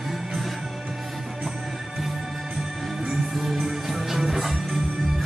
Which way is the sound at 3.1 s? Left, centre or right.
Centre.